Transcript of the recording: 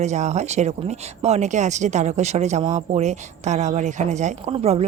যাওয়া হয় সেরকমই। বা অনেকে আছে যে তারকেশ্বরে জামা পরে তারা আবার এখানে যায়, কোনো প্রবলেম।